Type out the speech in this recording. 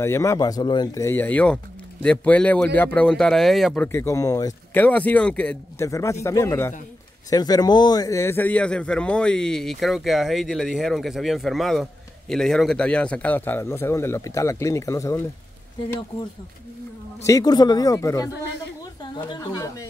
Nadie más, va, solo entre ella y yo. Después le volví a preguntar a ella porque como quedó así, aunque te enfermaste también, ¿verdad? Se enfermó, ese día se enfermó y creo que a Heidi le dijeron que se había enfermado y le dijeron que te habían sacado hasta no sé dónde, el hospital, la clínica, no sé dónde. ¿Te dio curso? No. Sí, curso le dio, pero...